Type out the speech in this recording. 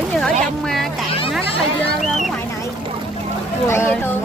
Như ở trong cạn á, nó hơi dơ hơn ngoài này. Tại vì thường.